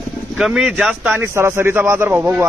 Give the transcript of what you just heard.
कमी जास्त आणि सरासरीचा बाजारभाव बघू.